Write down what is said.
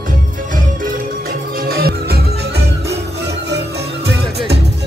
(no speech)